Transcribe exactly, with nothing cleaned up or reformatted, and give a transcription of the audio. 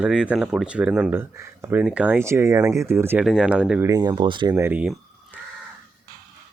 നല്ല രീതിയിൽ തന്നെ പൊടിച്ച് വരുന്നുണ്ട്. അപ്പോൾ ഇനി കായ്ച്ച് കഴിയുകയാണെങ്കിൽ തീർച്ചയായിട്ടും ഞാൻ അതിന്റെ വീഡിയോ ഞാൻ പോസ്റ്റ് ചെയ്യുന്നതായിരിക്കും.